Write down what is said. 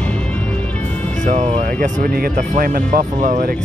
So I guess when you get the Flamin' Buffalo, it